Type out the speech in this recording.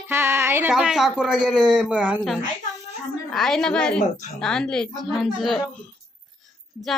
हा, आई ना बाहेर. काल साकुरा गेले मग आणलं. आई ना बाहेर आणले.